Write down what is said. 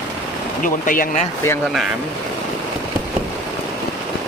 อยู่บนเตียงนะ เตียงสนาม